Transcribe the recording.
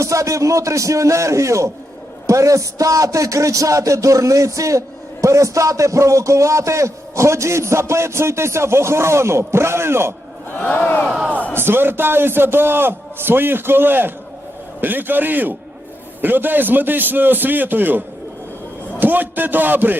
Собі внутрішню енергію, перестати кричати дурниці, перестати провокувати, ходіть, записуйтеся в охорону. Правильно? Звертаюся до своїх колег, лікарів, людей з медичною освітою. Будьте добрі.